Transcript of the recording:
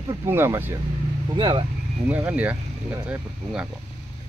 Berbunga Mas ya? Bunga Pak. Bunga kan ya? Ingat saya berbunga kok.